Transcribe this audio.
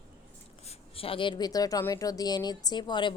শাকের ভিতরে টমেটো দিয়ে নিচ্ছি। পরে।